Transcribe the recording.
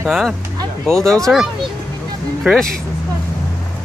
Huh? Bulldozer? Krish?